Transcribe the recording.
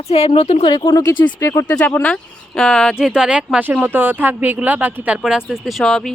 নতুন করে কোনো কিছু স্প্রে করতে যাব না, যেহেতু আর এক মাসের মতো থাকবে এগুলো, বাকি তারপর আস্তে আস্তে সবই।